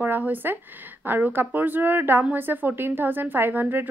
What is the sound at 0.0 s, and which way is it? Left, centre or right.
A woman's voice, right.